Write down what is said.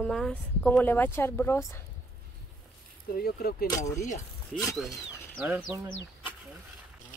Más, como le va a echar brosa. Pero yo creo que en la orilla. Sí, pues. A ver, pónganle.